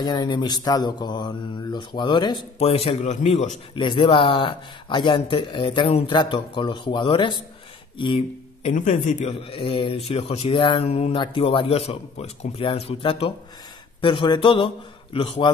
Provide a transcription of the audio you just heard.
Hayan enemistado con los jugadores, pueden ser que los Migos tengan un trato con los jugadores y en un principio, si los consideran un activo valioso, pues cumplirán su trato, pero sobre todo los jugadores.